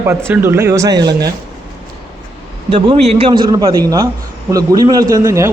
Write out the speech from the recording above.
10 send உள்ள விவசாய நிலங்க. இந்த பூமி எங்கே அமைஞ்சிருக்குன்னு பார்த்தீங்கன்னா உங்களுக்கு குடிமங்கலத்துலேருந்துங்க.